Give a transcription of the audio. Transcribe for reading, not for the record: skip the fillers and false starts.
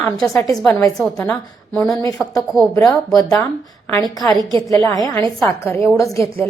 आमच्यासाठीच बनवायचं होतं ना, म्हणून मी फक्त खोबरं, बदाम आणि खारीक घेतलेलं आहे आणि साखर एवढंच घेतलेलं.